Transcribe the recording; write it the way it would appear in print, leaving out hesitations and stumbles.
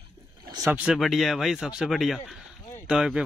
सबसे बढ़िया है भाई, सबसे बढ़िया। तो।